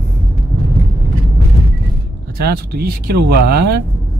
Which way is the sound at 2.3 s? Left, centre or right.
Right.